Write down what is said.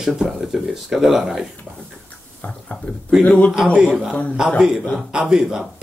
Centrale tedesca, della Reichsbank. Quindi aveva.